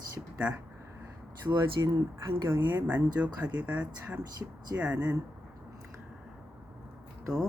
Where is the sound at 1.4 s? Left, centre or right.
Right.